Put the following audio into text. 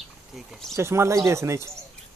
ठीक है। चश्मा लाई दे इसने।